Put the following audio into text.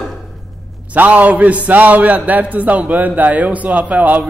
Salve, salve, adeptos da Umbanda! Eu sou Rafael Alves.